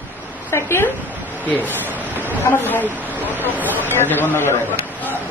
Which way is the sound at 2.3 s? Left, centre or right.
Left.